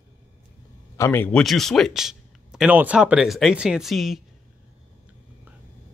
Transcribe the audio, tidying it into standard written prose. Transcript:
I mean, would you switch? And on top of that, is AT&T.